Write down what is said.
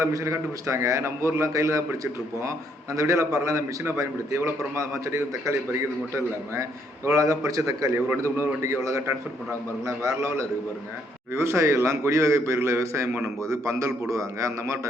மிஷினை கண்டுபிடிச்சிட்டாங்க. நம்ம ஊர்லாம் கையில் தான் பறிச்சுட்டு இருப்போம். அந்த வீடியோவில் பாருங்களேன், அந்த மிஷினை பயன்படுத்தி எவ்வளோ பிரமாதமாக செடிகள் தக்காளியை பறிக்கிறது மட்டும் இல்லாமல் எவ்வளோ அழகாக பறிச்ச தக்காளி ஒரு வண்டி இன்னொரு வண்டிக்கு எவ்வளோ அழகாக ட்ரான்ஸ்ஃபர் பண்ணுறாங்க பாருங்களேன். வேறு லெவலில் இருக்குது பாருங்க. விவசாயிகள்லாம் கொடி வகை பயிர்களை விவசாயம் பண்ணும்போது பந்தல் போடுவாங்க. அந்த மாதிரி.